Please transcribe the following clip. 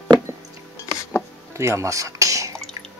と山崎。